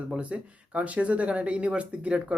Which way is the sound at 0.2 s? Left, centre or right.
Right.